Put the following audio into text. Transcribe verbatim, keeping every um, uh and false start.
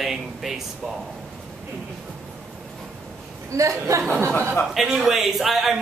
Playing baseball. Anyways, I, I'm.